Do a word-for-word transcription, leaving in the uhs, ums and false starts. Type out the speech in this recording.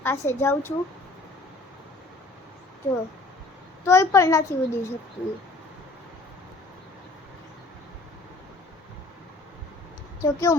પાસે જાઉં છું. જો, તોય પણ નથી ઉડી શકતું. જો કેવું.